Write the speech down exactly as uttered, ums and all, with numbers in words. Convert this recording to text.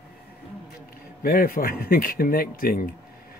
Verifying and connecting.